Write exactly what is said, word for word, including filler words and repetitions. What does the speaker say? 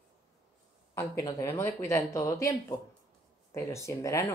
Aunque nos debemos de cuidar en todo tiempo, pero si en verano.